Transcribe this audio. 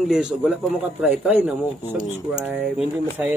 English, ug wala pa mo ka-try, try na mo. Subscribe. Kung hindi masaya.